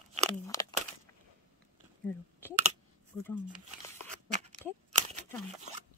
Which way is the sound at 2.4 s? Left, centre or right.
Centre.